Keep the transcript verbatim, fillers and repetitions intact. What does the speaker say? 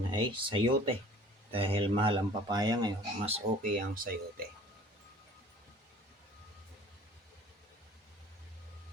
Ay sayote. Dahil mahal ang papaya ngayon, mas okay ang sayote.